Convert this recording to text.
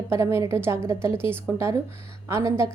పరమైనటువంటి జాగ్రత్తలు తీసుకుంటారు. ఆనంద.